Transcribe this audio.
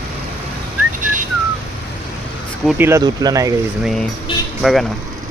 स्कूटीला धुतलं नाही गाईज मी, बघा ना.